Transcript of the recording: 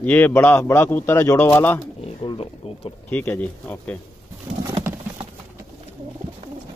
ये बड़ा बड़ा कबूतर है जोड़ों वाला। गोल्डन कबूतर। ठीक है जी, ओके।